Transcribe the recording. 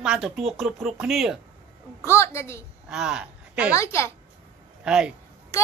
បានទទួលគ្រប់គ្រប់គ្នា Good, Daddy. អា ឥឡូវចេះ ហើយ។